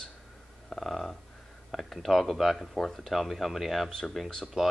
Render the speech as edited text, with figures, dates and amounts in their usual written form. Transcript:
I can toggle back and forth to tell me how many amps are being supplied.